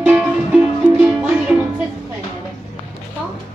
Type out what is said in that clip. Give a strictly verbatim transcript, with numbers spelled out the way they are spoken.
მოდი რომ მომცეთ თქვენ მერე. ხო?